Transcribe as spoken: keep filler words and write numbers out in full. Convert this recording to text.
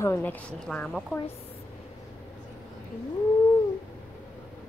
Make some slime, of course. Ooh.